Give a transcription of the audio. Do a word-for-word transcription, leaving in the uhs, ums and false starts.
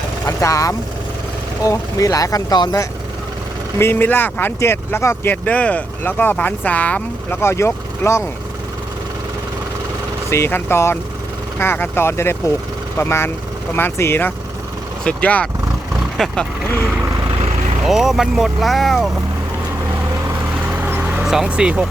ผานสาม โอ้ มีหลายขั้นตอนด้วย มีมีลากผานเจ็ดแล้วก็เกรดเดอร์ แล้วก็ผานสามแล้วก็ยกล่อง สี่ขั้นตอน ห้าขั้นตอนจะได้ปลูกประมาณประมาณสี่เนาะ สุดยอด โอ้ มันหมดแล้ว สองสี่หก